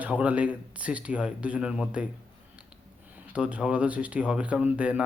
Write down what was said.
ঝগড়া লেগে সৃষ্টি হয় দুজনের মধ্যেই। তো ঝগড়া তো সৃষ্টি হবে, কারণ দেয় না।